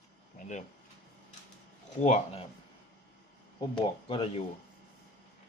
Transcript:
เหมือนเดิม ขั้วนะครับ ขั้วบวกก็จะอยู่